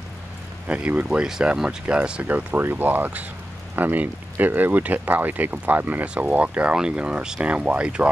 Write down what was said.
That he would waste that much gas to go 3 blocks. I mean, it would probably take him 5 minutes to walk there. I don't even understand why he